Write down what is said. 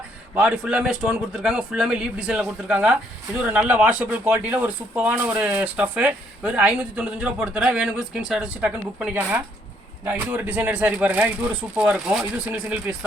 பாடி ஃபுல்லாமே ஸ்டோன் கொடுத்துருக்காங்க. ஃபுல்லாமே லீஃப் டிசைனில் கொடுத்துருக்காங்க. இது ஒரு நல்ல வாஷபிள் குவாலிட்டியில் ஒரு சூப்பரான ஒரு ஸ்டஃப்பு. வெறும் 595 ரூபா போட்டு தரேன். வேணுங்க ஸ்கிரீன்ஷாட் அடிச்சு டக்குன்னு புக் பண்ணிக்காங்க. இது ஒரு டிசைனர் சாரி பாருங்க. இது ஒரு சூப்பராக இருக்கும். இது single single piece.